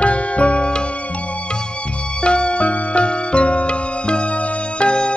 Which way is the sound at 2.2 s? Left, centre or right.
Left.